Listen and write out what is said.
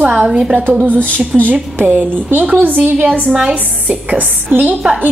Suave para todos os tipos de pele, inclusive as mais secas. Limpa e